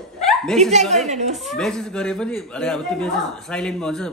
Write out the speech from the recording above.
Message गरे पनि अरे अब त्यो मेसेज साइलेन्टमा हुन्छ।